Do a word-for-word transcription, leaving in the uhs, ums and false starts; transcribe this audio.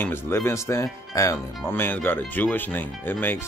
Is Livingston Allen. My man's got a Jewish name. It makes